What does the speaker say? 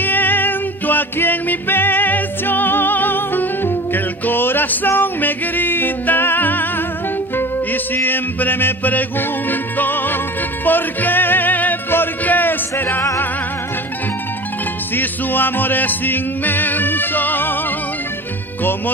Siento aquí en mi pecho que el corazón me grita y siempre me pregunto ¿por qué será? Si su amor es inmenso, como